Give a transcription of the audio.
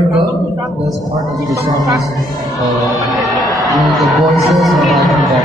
Best part of the song is the voices of.